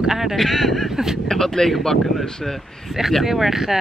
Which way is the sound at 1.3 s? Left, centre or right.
Centre.